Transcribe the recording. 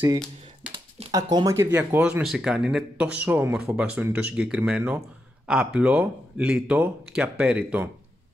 Ακόμα και διακόσμηση κάνει, είναι τόσο όμορφο μπαστούνι το συγκεκριμένο, απλό, λιτό και απέριττο.